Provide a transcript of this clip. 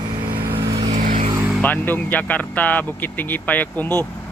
Bandung Jakarta Bukit Tinggi Payakumbuh.